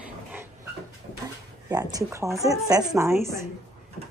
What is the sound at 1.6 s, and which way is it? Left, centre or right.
Speech, centre.